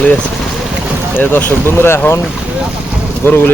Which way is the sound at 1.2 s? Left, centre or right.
Left.